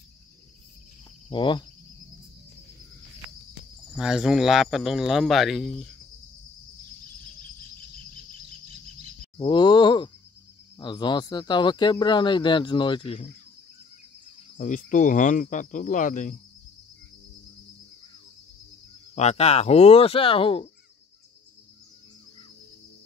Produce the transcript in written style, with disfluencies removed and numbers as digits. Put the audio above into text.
Ó. Mais um lapa de um lambari. Oh, as onças estavam quebrando aí dentro de noite, gente. Tava esturrando pra todo lado aí. Vaca roxa,